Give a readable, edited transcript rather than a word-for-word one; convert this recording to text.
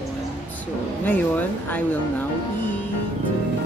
So, ngayon, I will now eat.